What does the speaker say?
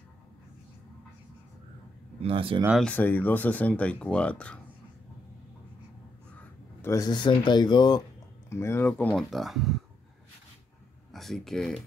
Nacional 6264. 362, mírenlo cómo está. Así que.